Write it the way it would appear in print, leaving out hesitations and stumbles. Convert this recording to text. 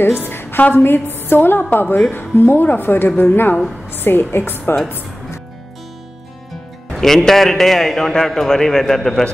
Have made solar power more affordable now, say experts. Entire day I don't have to worry whether the bus